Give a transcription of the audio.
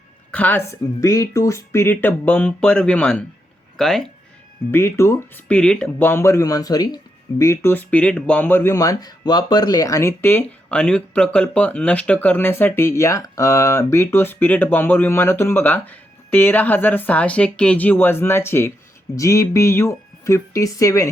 खास B-2 spirit bumper विमान, काय, B-2 spirit bomber विमान, sorry, B-2 spirit bomber विमान वापरले आणि ते आण्विक प्रकल्प नष्ट करण्यासाठी या B-2 spirit bomber विमानातून बघा 13,600 kg वजनाचे GBU-57.